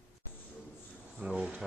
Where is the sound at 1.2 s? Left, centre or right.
Centre.